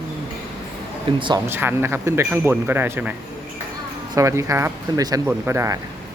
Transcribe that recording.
เป็นสองชั้นนะครับ ขึ้นไปข้างบนก็ได้ใช่ไหม สวัสดีครับ ขึ้นไปชั้นบนก็ได้